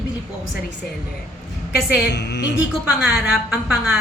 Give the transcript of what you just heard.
Bili po ako sa reseller. Kasi hindi ko pangarap, ang pangarap.